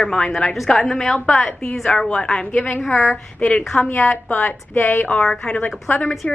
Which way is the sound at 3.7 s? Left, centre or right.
Left.